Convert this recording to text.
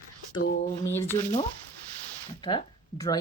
তো মেয়ের জন্য একটা ড্রয়িং।